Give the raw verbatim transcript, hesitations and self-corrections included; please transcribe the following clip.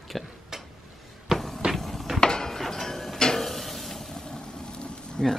Okay. Yeah,